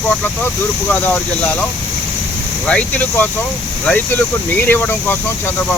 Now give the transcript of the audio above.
కోట్లతో తూర్పుగోదావరి జిల్లాలో రైతుల కోసం, రైతులకు నీరు ఇవ్వడం కోసం చంద్రబాబు.